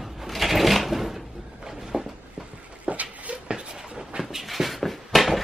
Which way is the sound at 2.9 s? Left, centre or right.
Right.